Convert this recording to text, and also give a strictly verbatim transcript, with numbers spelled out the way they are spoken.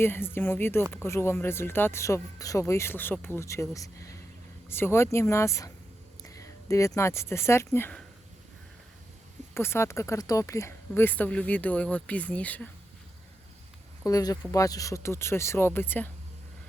Зніму відео, покажу вам результат, що, що вийшло, що вийшло. Сьогодні в нас дев'ятнадцяте серпня, посадка картоплі. Виставлю відео його пізніше, коли вже побачу, що тут щось робиться.